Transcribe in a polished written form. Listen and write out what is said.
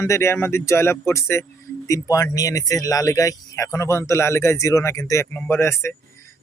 Real Madrid জয়লাভ করছে, 3 point নিয়ে নিচ্ছে লা লিগায়। এখনও পর্যন্ত লা লিগায় জিরোনা কিন্তু 1 নম্বরে আছে।